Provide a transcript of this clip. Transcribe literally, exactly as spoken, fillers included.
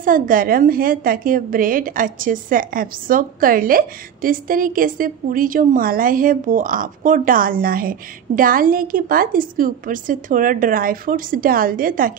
सा गर्म है ताकि ब्रेड अच्छे से एब्सॉर्ब कर ले। तो इस तरीके से पूरी जो मलाई है वो आपको डालना है। डालने के बाद इसके ऊपर से थोड़ा ड्राई फ्रूट्स डाल दे ताकि।